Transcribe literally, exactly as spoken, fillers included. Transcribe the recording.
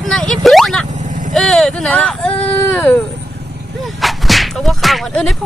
ၼႃႇ ဢီးၽိတ်းၼႃႇ เออจังไหนล่ะ เออ ก็ว่าข่าวกันเออใน